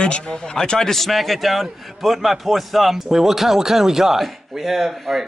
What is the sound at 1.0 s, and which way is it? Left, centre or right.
A man's voice, centre.